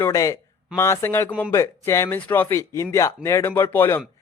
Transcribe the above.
മാസങ്ങൾക്ക് മുമ്പ് champions trophy India നേടുമ്പോൾ പോലും.